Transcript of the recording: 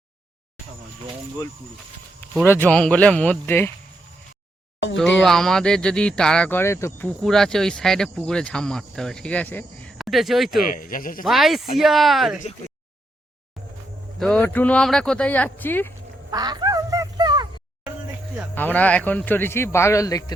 জঙ্গল পুরো, পুরো জঙ্গলের মধ্যে। তো আমাদের যদি তাড়া করে তো পুকুর আছে ওই সাইডে, পুকুরে ঝাঁপ মারতে হবে, ঠিক আছে? উঠেছে ওই তো ভাই শিয়াল। তো টুনু, আমরা কোথায় যাচ্ছি? আমরা এখন চলেছি বাগরোল দেখতে।